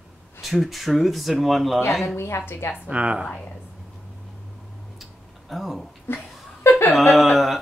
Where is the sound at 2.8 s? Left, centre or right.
Right.